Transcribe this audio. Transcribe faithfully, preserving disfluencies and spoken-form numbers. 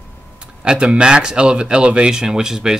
At the max ele- elevation, which is basically